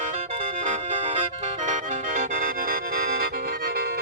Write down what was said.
(no speech)